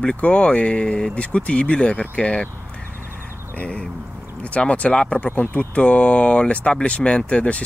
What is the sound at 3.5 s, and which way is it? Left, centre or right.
Speech, left.